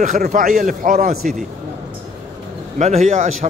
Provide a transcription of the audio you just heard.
الرفاعية اللي في حوران سيدي، من هي أشهر؟